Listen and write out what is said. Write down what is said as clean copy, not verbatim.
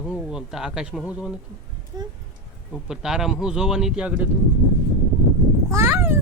હું આમ આકાશમાં શું જોવાનું હતું? ઉપર તારામાં શું જોવાની હતી આગળ તું?